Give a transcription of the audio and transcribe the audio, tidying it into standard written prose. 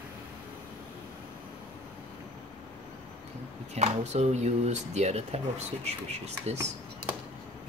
Okay, you can also use the other type of switch, which is this.